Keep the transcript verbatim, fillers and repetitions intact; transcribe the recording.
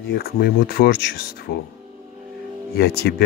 К моему творчеству. Я тебя.